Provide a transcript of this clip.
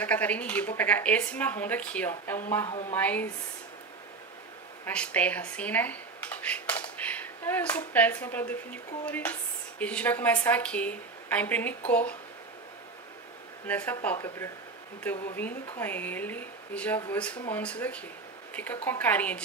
Da Catharine Hill, vou pegar esse marrom daqui, ó. É um marrom mais terra, assim, né? Ai, eu sou péssima pra definir cores. E a gente vai começar aqui a imprimir cor nessa pálpebra. Então eu vou vindo com ele e já vou esfumando isso daqui. Fica com a carinha de